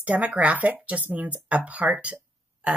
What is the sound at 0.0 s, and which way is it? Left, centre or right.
Speech, right.